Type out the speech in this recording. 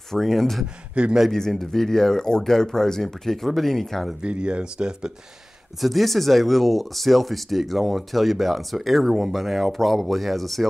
Friend who maybe is into video or GoPros in particular, but any kind of video and stuff. But so this is a little selfie stick that I want to tell you about. And so everyone by now probably has a